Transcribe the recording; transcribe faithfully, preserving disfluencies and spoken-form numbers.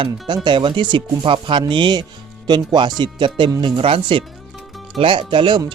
ตั้งแต่วันที่ สิบ กุมภาพันธ์นี้ จนกว่าสิทธิ์จะเต็ม หนึ่ง ล้านสิทธิ์ และจะเริ่ม